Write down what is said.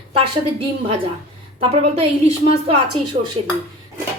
তার সাথে ডিম ভাজা, তারপরে বলতো ইলিশ মাছ তো আছেই সর্ষে দিয়ে।